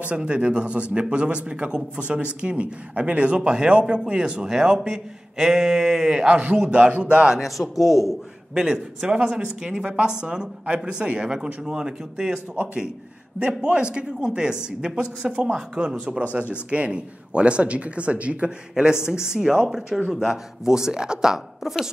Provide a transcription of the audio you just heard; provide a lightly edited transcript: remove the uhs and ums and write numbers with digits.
Você não entender do raciocínio. Depois eu vou explicar como funciona o skimming. Aí beleza, opa, help eu conheço. Help é ajuda, ajudar, né? Socorro. Beleza, você vai fazendo scanning e vai passando aí por isso aí. Aí vai continuando aqui o texto, ok. Depois, o que que acontece? Depois que você for marcando o seu processo de scanning, olha essa dica, que essa dica ela é essencial para te ajudar. Você, ah tá, professor.